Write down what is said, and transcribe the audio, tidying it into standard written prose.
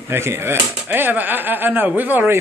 Okay, I know, we've already